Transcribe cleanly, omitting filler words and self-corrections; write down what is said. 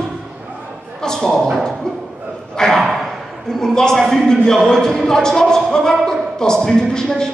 Das Fahrrad. Ah ja, und was erfinden wir heute in Deutschland? Das dritte Geschlecht.